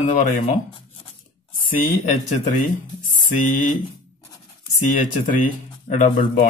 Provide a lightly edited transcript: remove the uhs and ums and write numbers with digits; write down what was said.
എന്ന് പറയുമ്പോൾ CH3 C CH3 double bond.